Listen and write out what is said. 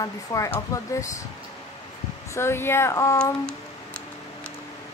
Before I upload this. So yeah.